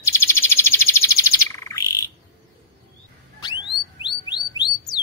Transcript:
(no speech)